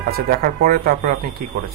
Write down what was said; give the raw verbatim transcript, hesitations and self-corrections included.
আচ্ছা, দেখার পরে তারপর আপনি কি করেছেন?